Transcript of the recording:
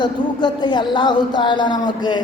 தூக்கத்தை அல்லாஹு தஆலா நமக்கு.